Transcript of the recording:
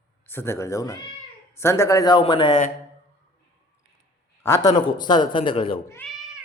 संध्याकाळी जाऊ ना, संध्याकाळी जाऊ म्हणे. आता नको, संध्याकाळी जाऊ.